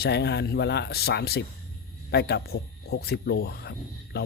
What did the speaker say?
ใช้งานวันละ 30 ไปกับ6 60 โลครับเรา